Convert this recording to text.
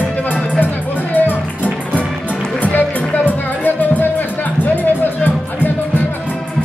てます。皆さんご声援を。藤波文太郎さん、ありがとうございました。良いお年を。ありがとうございます。